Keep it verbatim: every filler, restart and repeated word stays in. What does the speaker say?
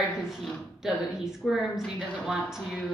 Because he doesn't, he squirms and he doesn't want to.